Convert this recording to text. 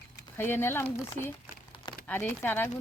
খাইয়ে নিলাম গুছিয়ে। আর এই চারাগুলো।